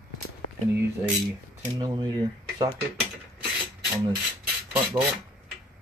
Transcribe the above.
Going to use a 10 millimeter socket on this front bolt.